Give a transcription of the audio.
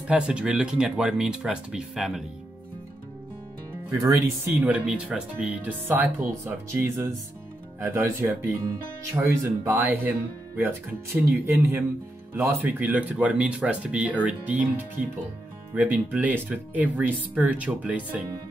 Passage, we're looking at what it means for us to be family. We've already seen what it means for us to be disciples of Jesus, those who have been chosen by him. We are to continue in him. Last week we looked at what it means for us to be a redeemed people. We have been blessed with every spiritual blessing.